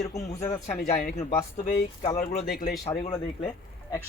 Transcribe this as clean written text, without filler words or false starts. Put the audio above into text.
এরকম বোঝা যাচ্ছে আমি জানি না, কিন্তু বাস্তবে এই কালারগুলো দেখলে, এই শাড়িগুলো দেখলে।